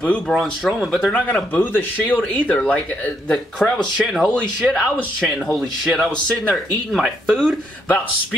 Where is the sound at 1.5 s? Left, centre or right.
Left; by 7.5 s centre.